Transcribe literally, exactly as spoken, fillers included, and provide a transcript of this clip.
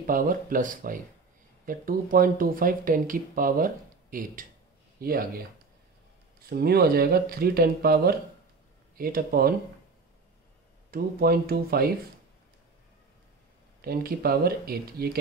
Power plus five या two point two five ten की power eight, ये आ गया। सो म्यू आ जाएगा three ten power eight upon two point two five ten की power eight. ये।